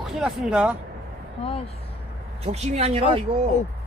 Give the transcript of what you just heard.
큰일 났습니다. 아이씨. 적심이 아니라 이거.